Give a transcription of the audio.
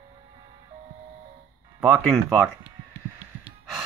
Fucking fuck.